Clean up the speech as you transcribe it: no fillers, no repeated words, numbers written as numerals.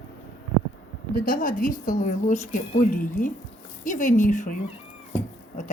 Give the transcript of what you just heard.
Додала 2 столові ложки олії і вимішую.